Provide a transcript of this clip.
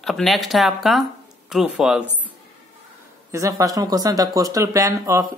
अब नेक्स्ट है आपका ट्रू फॉल्स। इसमें first question, the coastal plain of